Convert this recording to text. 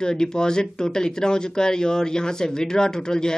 Deposit total इतना हो चुका है और यहाँ से विड्रा टोटल जो है।